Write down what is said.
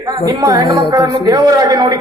ನಿಮ್ಮ ಹೆಣ್ಣು ಮಕ್ಕಳನ್ನು ದೇವರಾಗಿ ನೋಡಿ.